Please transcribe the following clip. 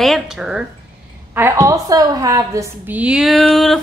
Planter. I also have this beautiful